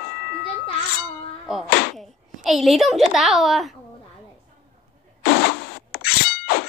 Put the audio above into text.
唔准打我啊！哦，OK。你都唔准打我啊！我冇打你。